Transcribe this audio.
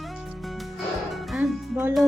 বলো।